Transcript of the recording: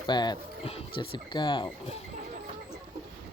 8 79.